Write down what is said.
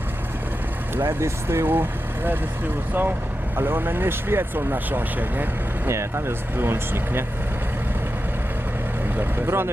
LEDy z tyłu, LEDy z tyłu są. Ale one nie świecą na szosie, nie? Nie, tam jest wyłącznik, nie? Brony.